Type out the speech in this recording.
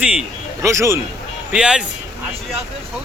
রসুন, পেঁয়াজ।